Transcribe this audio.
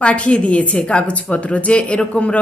পাঠিয়ে দিয়েছে কাগজপত্র যে এরকম।